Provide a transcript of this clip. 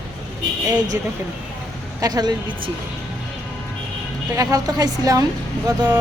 এই যে দেখেন কাঁঠালের বিচি। একটা কাঁঠাল তো খাইছিলাম গত।